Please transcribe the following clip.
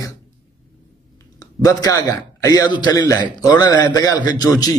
Dadkaaga ayaad u talin lahayd oo odhan lahayd dagaalka joojiya.